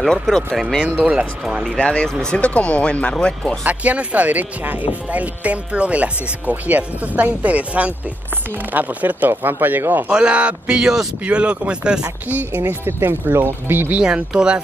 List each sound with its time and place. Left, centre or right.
0.8 s speech: right
1.6 s speech: centre
3.6 s speech: right
10.0 s speech: right
12.3 s speech: right
12.8 s speech: right
13.9 s speech: right